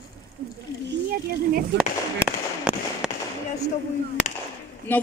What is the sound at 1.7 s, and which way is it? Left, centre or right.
Speech, right.